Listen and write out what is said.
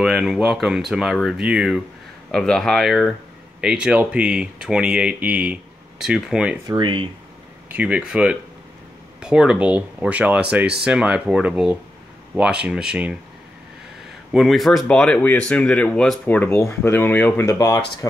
And welcome to my review of the Haier HLP 28E 2.3 cubic foot portable, or shall I say semi-portable, washing machine. When we first bought it, we assumed that it was portable, but then when we opened the box to come